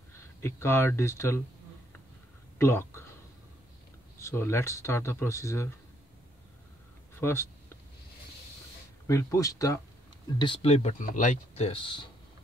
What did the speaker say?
a car digital clock. So let's start the procedure. First, we'll push the display button like this.